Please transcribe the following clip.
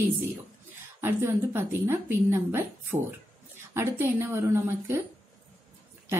0. அடுத்து வந்து பார்த்தீங்கன்னா பின் நம்பர் 4. அடுத்து என்ன வரும் நமக்கு?